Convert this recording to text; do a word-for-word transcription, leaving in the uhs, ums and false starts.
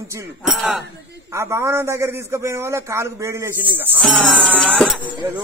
ఉంచిల్లు. ఆ భవనం దగ్గర తీసుకుపోయిన వాళ్ళ కాలుకు బేడిలేసింది. ఇక.